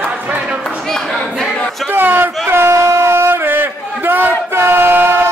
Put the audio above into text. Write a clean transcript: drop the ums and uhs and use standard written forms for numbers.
Dottore! Dottore!